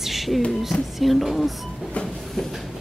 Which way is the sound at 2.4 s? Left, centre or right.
Centre.